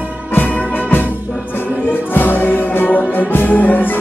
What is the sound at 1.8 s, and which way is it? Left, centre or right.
Music, left.